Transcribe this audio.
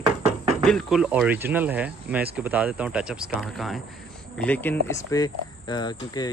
बिल्कुल ओरिजिनल है। मैं इसके बता देता हूँ टचअप्स कहाँ कहाँ हैं, लेकिन इस पर क्योंकि।